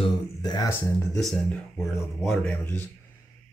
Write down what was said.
So the ass end, this end where the water damage is,